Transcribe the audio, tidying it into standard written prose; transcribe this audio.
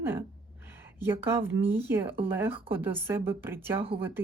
Яка вміє легко до себе притягувати.